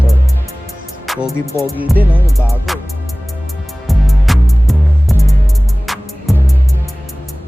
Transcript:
Pogi-pogi din, oh, yung bago.